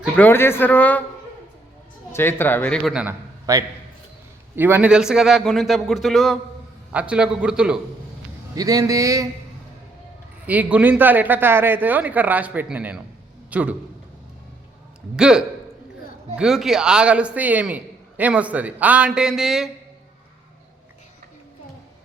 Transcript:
ఇప్పుడు ఎవరు చేస్తారు? చైత్ర. వెరీ గుడ్ నాన్న. రైట్. ఇవన్నీ తెలుసు కదా, గుణింతపు గుర్తులు, అచ్చులకు గుర్తులు. ఇదేంది? ఈ గుణింతాలు ఎట్లా తయారవుతాయో ఇక్కడ రాసి పెట్టిన నేను. చూడు, గ, గకి ఆ కలిస్తే ఏమొస్తుంది? ఆ అంటే ఏంది?